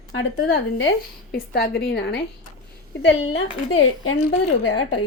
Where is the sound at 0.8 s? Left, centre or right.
Left.